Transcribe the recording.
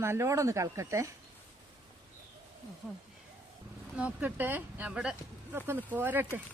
നല്ലോണം ഒന്ന് കളക്കട്ടെ, നോക്കട്ടെ. അവിടെ ഇതൊക്കെ ഒന്ന് കോരട്ടെ.